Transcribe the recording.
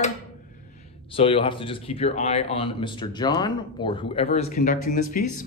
So you'll have to just keep your eye on Mr. John or whoever is conducting this piece.